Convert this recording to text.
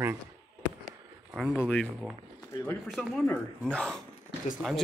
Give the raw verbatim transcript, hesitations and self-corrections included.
Unbelievable. Are you looking for someone or No. just? I'm